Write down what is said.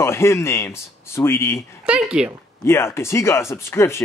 Call him names, sweetie. Thank you. Yeah, because he got a subscription.